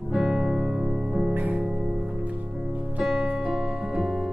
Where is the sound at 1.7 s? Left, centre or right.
Centre.